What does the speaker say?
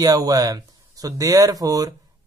दिया हुआ है। So therefore.